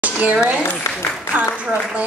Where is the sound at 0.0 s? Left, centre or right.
Right.